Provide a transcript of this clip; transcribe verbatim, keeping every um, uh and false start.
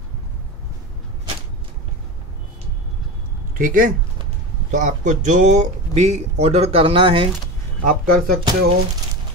ठीक है, तो आपको जो भी ऑर्डर करना है आप कर सकते हो।